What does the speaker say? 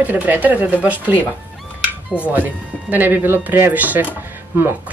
Da preterate da baš pliva u vodi, da ne bi bilo previše mokro.